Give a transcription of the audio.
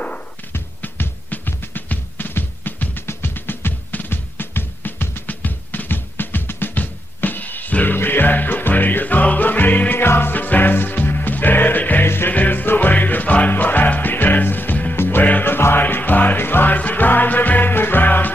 Subiaco players know the meaning of success. Dedication is the way to fight for happiness. Where the mighty fighting lions to grind them in the ground.